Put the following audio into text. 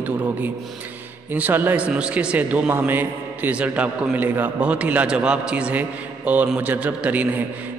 दूर होगी। इंशाअल्लाह इस नुस्खे से 2 माह में रिज़ल्ट आपको मिलेगा। बहुत ही लाजवाब चीज़ है और मुजर्रब तरीन है।